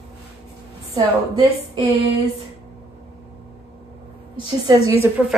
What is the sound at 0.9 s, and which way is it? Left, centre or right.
Speech, centre.